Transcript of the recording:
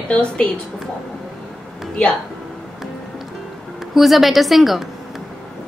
Better stage performer. Yeah. Who's a better singer?